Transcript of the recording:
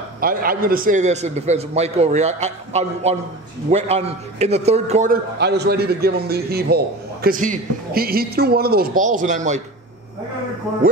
I'm going to say this in defense of Mike over here. In the third quarter, I was ready to give him the heave ho because he threw one of those balls, and I'm like, where